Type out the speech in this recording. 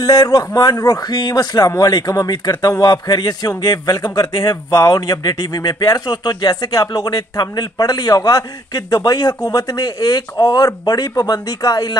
बिस्मिल्लाहिर्रहमानिर्रहीम, अस्सलाम वालेकुम। उम्मीद करता हूँ आप खैरियत से होंगे। Welcome करते हैं wow new update TV में। प्यारे दोस्तों, जैसे कि आप लोगों ने थंबनेल पढ़ लिया होगा कि दुबई हुकूमत ने एक और बड़ी पाबंदी का ऐलान।